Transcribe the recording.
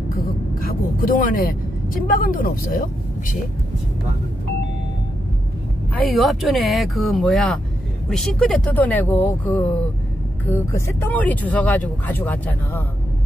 그거 하고 그동안에 찐박은 돈 없어요? 혹시? 찐박은 돈이. 아니, 요 앞전에 그 뭐야, 우리 싱크대 뜯어내고 그 쇳덩어리 주워가지고 가져갔잖아.